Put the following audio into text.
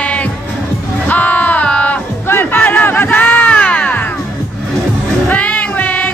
아, 꿀 빨러 가자! 웽.